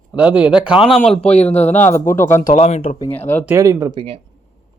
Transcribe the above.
அதாவது எதை காணாமல் போயிருந்ததுன்னா அதை போட்டு உட்காந்து தொலாவின்னு இருப்பீங்க, அதாவது தேடின்னு இருப்பீங்க.